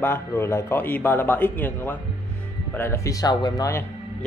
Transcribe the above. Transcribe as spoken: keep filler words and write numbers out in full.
Ba rồi lại có i ba ba X nha các bác. Và đây là phía sau của em nó nha.